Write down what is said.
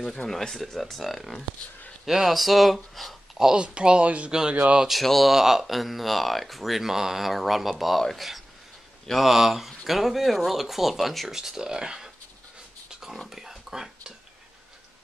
Look how nice it is outside, man. Yeah, so I was probably just gonna go chill out and like ride my bike. Yeah, it's gonna be a really cool adventures today. It's gonna be a great day.